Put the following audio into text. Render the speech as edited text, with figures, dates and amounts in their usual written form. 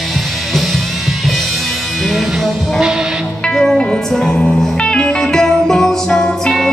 别害怕，有我在，你的梦想。